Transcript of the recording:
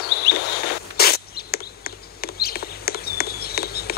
(no speech)